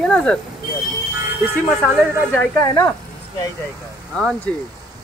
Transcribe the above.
है ना सर, इसी मसाले का जायका है ना? इसका ही जायका है। हाँ जी।